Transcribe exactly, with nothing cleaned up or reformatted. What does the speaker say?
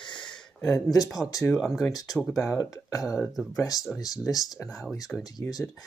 Uh, in this part two, I'm going to talk about uh, the rest of his list and how he's going to use it.